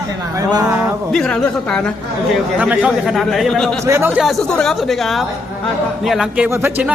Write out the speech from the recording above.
ไม่มาครับผม นี่ขนาดเลือดเข้าตานะโอเคโอเค ทำไมเข้าจะขนาดไหนใช่ไหมครับสวัสดีครับน้องชายสู้ๆนะครับสวัสดีครับ เนี่ยหลังเกมกับเพชรชัยนาท